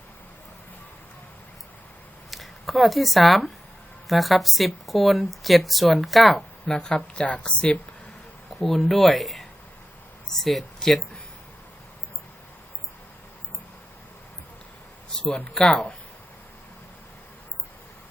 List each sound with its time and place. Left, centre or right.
2.3 s a woman's voice: centre
6.7 s speech: centre
8.5 s speech: centre
15.1 s a sound: centre
15.5 s speech: centre